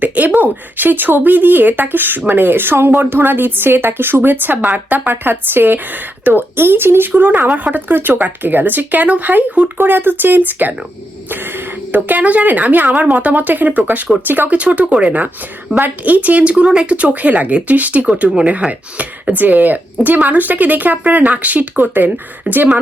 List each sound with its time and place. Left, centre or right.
0.0 s speech: right
7.2 s speech: right
9.7 s speech: right
14.6 s speech: right